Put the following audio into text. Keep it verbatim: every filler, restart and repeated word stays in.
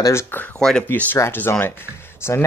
There's quite a few scratches on it. So now